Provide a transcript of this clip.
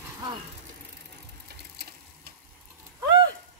Ah.